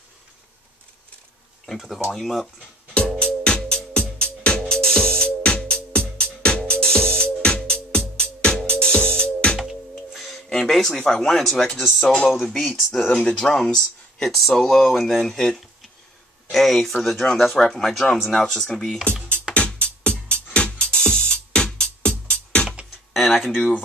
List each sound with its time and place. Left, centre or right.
1.7 s speech: centre
3.2 s music: centre
10.1 s music: centre
10.5 s speech: centre
19.5 s music: centre
19.8 s music: left
23.1 s speech: centre